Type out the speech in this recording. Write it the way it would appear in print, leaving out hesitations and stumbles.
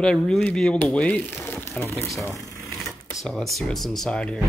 Would I really be able to wait? I don't think so. So let's see what's inside here.